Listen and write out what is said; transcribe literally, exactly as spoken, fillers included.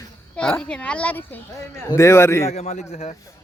হ্যাঁ? আল্লাহ দিছে। দেবারি। মালিক যে হ্যাঁ।